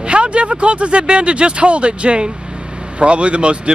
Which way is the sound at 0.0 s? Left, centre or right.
Right.